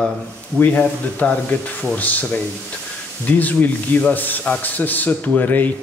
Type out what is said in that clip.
We have the target force rate. This will give us access to a rate.